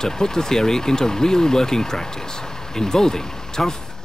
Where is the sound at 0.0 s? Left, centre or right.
Centre.